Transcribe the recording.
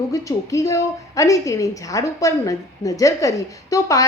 મૃગ ચોંકી ગયો અને તેણે ઝાડ ઉપર નજર કરી તો.